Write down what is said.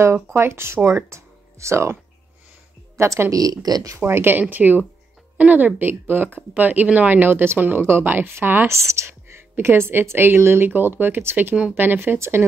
So quite short, so that's gonna be good before I get into another big book. But even though I know this one will go by fast because it's a Lilliegold book, it's Faking with Benefits, and